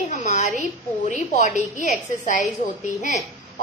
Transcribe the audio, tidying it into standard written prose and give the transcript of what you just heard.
हमारी पूरी बॉडी की एक्सरसाइज होती है।